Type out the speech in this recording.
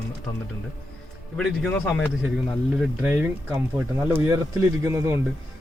തന്നിട്ടുണ്ട്. ഇവിടെ ഇരിക്കുന്ന സമയത്ത് ശരിക്കും നല്ലൊരു ഡ്രൈവിംഗ് കംഫർട്ട്, നല്ല ഉയരത്തിലിരിക്കുന്നത് കൊണ്ട്.